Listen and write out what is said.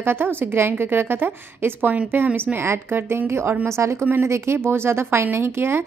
रखा था, उसे ग्राइंड करके रखा था। इस पॉइंट पे हम इसमें ऐड कर देंगे। और मसाले को मैंने देखिए बहुत ज़्यादा फाइन नहीं किया है।